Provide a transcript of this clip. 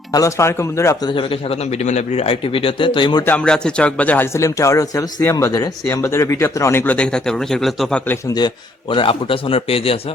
Hello আসসালামু আলাইকুম বন্ধুরা, আপনাদের সবাইকে স্বাগতম বিডি লাইব্রেরির আরেকটি ভিডিওতে। তো এই মুহূর্তে আমরা আছি চক বাজার হাজী সেলিম টাওয়ারে, হচ্ছে সিএম বাজারে। সিএম বাজারের ভিডিও আপনারা অনেকগুলো দেখে থাকতে পারবেন, সেগুলো তোফা কালেকশন যে ওনার আপুটা আছে, ওনার পেজে আছে।